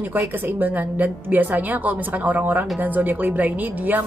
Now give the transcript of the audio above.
Menyukai keseimbangan. Dan biasanya kalau misalkan orang-orang dengan zodiak Libra ini, dia